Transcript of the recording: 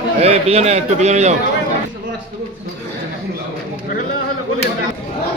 এই পিছনে, একটু পিছনে যাও।